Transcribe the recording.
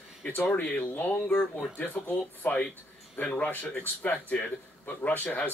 It's already a longer, more difficult fight than Russia expected, but Russia has.